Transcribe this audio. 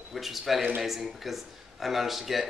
Which was fairly amazing because I managed to get